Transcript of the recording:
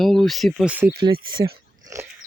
Знову всі посипляться.